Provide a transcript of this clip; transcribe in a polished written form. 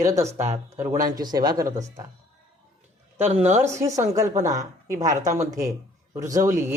फिरत असतात, रुग्णांची सेवा करत असतात. तर नर्स ही संकल्पना ही भारतामध्ये रुजवली.